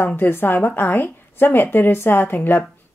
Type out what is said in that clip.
Dòng Thừa Sai Bác Ái do mẹ Teresa thành lập.